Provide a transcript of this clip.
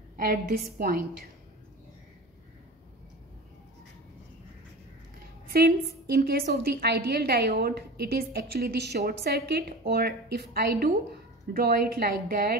at this point. Since in case of the ideal diode it is actually the short circuit, or if I do draw it like that,